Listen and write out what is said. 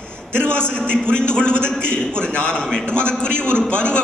திருவாசகத்தை புரிந்து கொள்வதற்கு ஒரு ஞானம் வேண்டும். அதற்குரிய ஒரு பருவ.